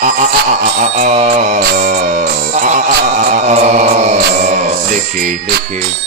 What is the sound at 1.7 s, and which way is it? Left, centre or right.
Music, right.